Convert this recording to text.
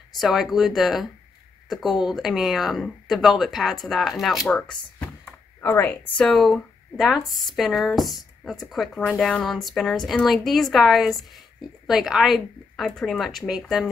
So I glued the gold, I mean, the velvet pad to that, and that works. All right, so that's spinners. That's a quick rundown on spinners. And like these guys, like I pretty much make them.